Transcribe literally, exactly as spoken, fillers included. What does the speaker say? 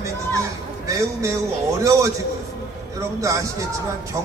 대한민국이 매우 매우 어려워지고 있습니다. 여러분도 아시겠지만 경